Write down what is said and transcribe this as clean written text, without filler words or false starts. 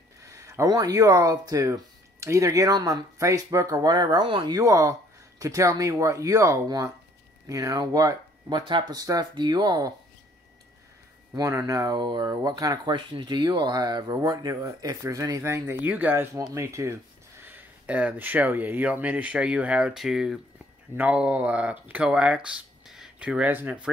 I want you all to either get on my Facebook or whatever. I want you all to tell me what you all want. You know, what type of stuff do you all want to know, or what kind of questions do you all have, or if there's anything that you guys want me to show you. You want me to show you how to null coax to resonant